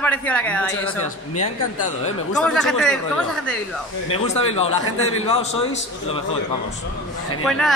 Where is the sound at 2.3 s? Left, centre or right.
Centre.